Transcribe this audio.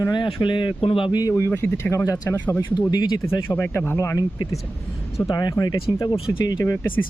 আসলে কোনোভাবেই অভিবাসীদের ঠেকানো যাচ্ছে না, সবাই শুধু ওদিকে যেতে চায়, সবাই একটা ভালো আর্নিং পেতে চায়। সো তারা এখন এটা চিন্তা করছে যে এটা একটা সিস্টেম।